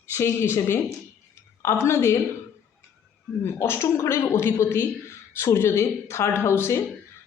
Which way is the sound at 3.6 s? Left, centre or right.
Left.